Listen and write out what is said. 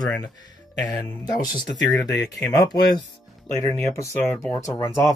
And that was just the theory that they came up with. Later in the episode, Boruto runs off.